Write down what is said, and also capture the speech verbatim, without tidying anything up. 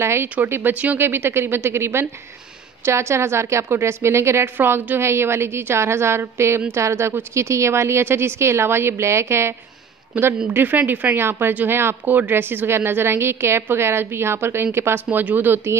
है। ये छोटी बच्चियों के भी तकरीबन तकरीबन चार चार हज़ार के आपको ड्रेस मिलेंगे। रेड फ्रॉक जो है ये वाली जी चार हज़ार पे, चार हज़ार कुछ की थी ये वाली। अच्छा जी, इसके अलावा ये ब्लैक है, मतलब डिफरेंट डिफरेंट यहाँ पर जो है आपको ड्रेसेस वगैरह नज़र आएंगे। कैप वगैरह भी यहाँ पर इनके पास मौजूद होती हैं।